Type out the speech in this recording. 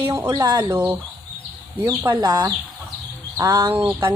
Yung ulalo, yung pala, ang